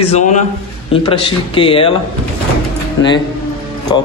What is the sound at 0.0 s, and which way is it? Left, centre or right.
A man's voice, centre.